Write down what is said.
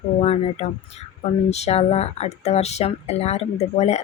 പോവാണ് കേട്ടോ. അപ്പം ഇൻഷാ അല്ലാ അടുത്ത വർഷം എല്ലാവരും ഇതുപോലെ.